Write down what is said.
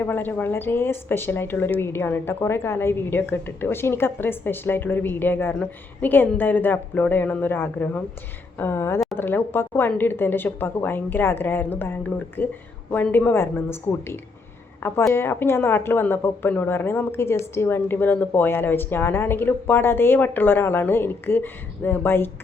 വളരെ വളരെ സ്പെഷ്യലായിട്ടുള്ളൊരു വീഡിയോ ആണ് കേട്ടോ. കുറേ കാലമായി വീഡിയോ ഒക്കെ ഇട്ടിട്ട്, പക്ഷേ എനിക്ക് അത്രയും സ്പെഷ്യലായിട്ടുള്ളൊരു വീഡിയോ കാരണം എനിക്ക് എന്തായാലും ഇത് അപ്ലോഡ് ചെയ്യണമെന്നൊരാഗ്രഹം. അത് മാത്രമല്ല, ഉപ്പാക്ക് വണ്ടി എടുത്തതിന്റെ ശേഷം ഉപ്പാക്ക് ഭയങ്കര ആഗ്രഹമായിരുന്നു ബാംഗ്ലൂർക്ക് വണ്ടിമ്മ വരണമെന്ന് സ്കൂട്ടിയിൽ. അപ്പോൾ ഞാൻ നാട്ടിൽ വന്നപ്പോൾ ഉപ്പ എന്നോട് പറഞ്ഞു, നമുക്ക് ജസ്റ്റ് വണ്ടിമ്മലൊന്ന് പോയാലോ വെച്ച്. ഞാനാണെങ്കിൽ ഉപ്പാടെ അതേ വട്ടുള്ള ഒരാളാണ്. എനിക്ക് ബൈക്ക്.